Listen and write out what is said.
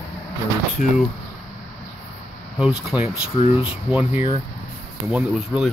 There were two hose clamp screws, one here and one that was really